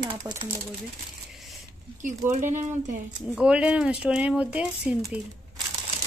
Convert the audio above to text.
মা পছন্দ করবে। কি গোল্ডেনের মধ্যে? গোল্ডেন স্টোনের মধ্যে সিম্পল।